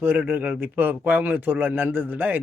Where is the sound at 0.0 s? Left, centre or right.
Right.